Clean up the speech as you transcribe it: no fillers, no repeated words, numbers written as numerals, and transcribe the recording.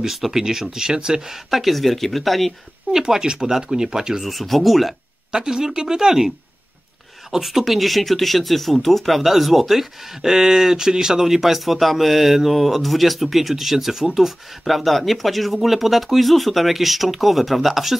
150 tysięcy, tak jest w Wielkiej Brytanii, nie płacisz podatku, nie płacisz ZUS-u w ogóle. Tak jest w Wielkiej Brytanii. Od 150 tysięcy funtów, prawda, złotych, czyli szanowni państwo tam no, od 25 tysięcy funtów, prawda, nie płacisz w ogóle podatku i ZUS-u, tam jakieś szczątkowe, prawda, a wszystko